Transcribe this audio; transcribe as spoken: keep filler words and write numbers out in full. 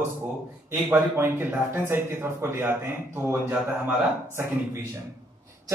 उसको एक बारी पॉइंट के left hand side की तरफ को ले आते हैं तो वो बन जाता है हमारा सेकंड इक्वेशन।